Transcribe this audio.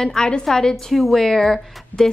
And I decided to wear this